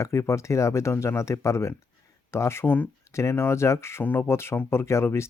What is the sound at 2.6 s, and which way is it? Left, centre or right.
Speech, left.